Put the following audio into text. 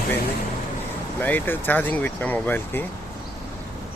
అయిపోయింది. Night charging పెట్టిన మొబైల్కి.